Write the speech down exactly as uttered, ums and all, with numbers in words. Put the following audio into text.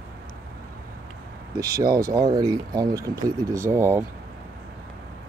The shell is already almost completely dissolved.